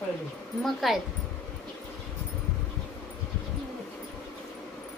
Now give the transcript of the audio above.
मग काय?